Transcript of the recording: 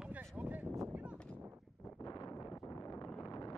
Okay.